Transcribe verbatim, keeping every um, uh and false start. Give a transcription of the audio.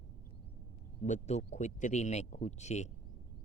બધું ખોતરી નાખ્યું છે.